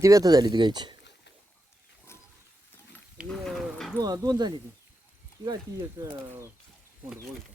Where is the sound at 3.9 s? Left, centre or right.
Right.